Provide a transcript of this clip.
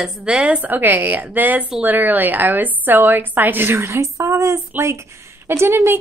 This literally, I was so excited when I saw this. Like, it didn't make